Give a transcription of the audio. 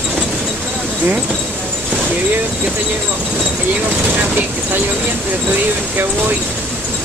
Yo te llego, que llego aquí que está lloviendo, yo te digo en qué voy.